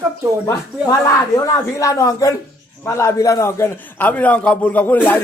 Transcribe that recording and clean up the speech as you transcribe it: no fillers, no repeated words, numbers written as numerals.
กับโจนี่ มาลา เดี๋ยวลาพี่ลาน้องกัน มาลาพี่ลาน้องกัน เอาพี่น้องขอบคุณ ขอบคุณหลาย